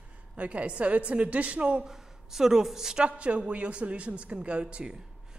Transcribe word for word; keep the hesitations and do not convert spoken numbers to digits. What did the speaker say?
Okay, so it's an additional sort of structure where your solutions can go to.